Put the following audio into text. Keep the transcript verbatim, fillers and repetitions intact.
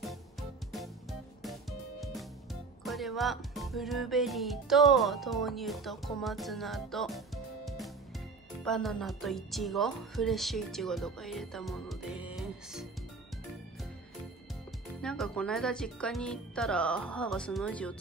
これはブルーベリーと豆乳と小松菜とバナナとイチゴ、フレッシュイチゴとか入れたものです。なんかこの間実家に行ったら母がスムージーを